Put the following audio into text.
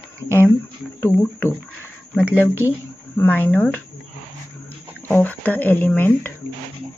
M22, मतलब कि minor of the element.